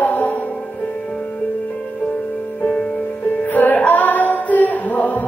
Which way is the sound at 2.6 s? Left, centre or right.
Left.